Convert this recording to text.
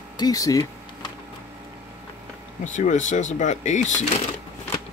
DC. Let's see what it says about AC.